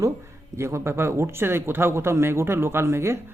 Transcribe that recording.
যেভাবে উঠছে, তাই কোথাও কোথাও মেঘ উঠে লোকাল মেঘে।